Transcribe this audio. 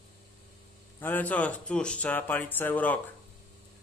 No ale co, cóż, trzeba palić cały rok.